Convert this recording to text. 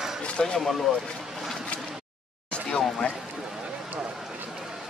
Isto ia ma loa. Steel mai.